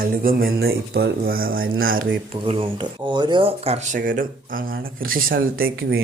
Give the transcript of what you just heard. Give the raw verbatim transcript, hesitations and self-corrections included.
നൽകുമെന്ന് ഇപ്പോൾ വരുന്ന അറിയിപ്പുകളുണ്ട്. ഓരോ കർഷകരും തങ്ങളുടെ കൃഷി സ്ഥലത്തേക്ക്.